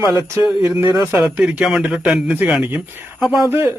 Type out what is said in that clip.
വലച്ച് ഇരുന്നിരുന്ന സ്ഥലത്ത് ഇരിക്കാൻ വേണ്ടിയിട്ട് ടെൻഡൻസി കാണിക്കും. അപ്പൊ അത്